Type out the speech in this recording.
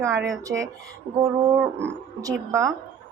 আর হচ্ছে গরুর জিহ্বা।